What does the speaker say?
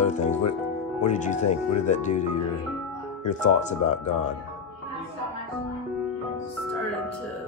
Other things. What did you think? What did that do to your thoughts about God? Started to.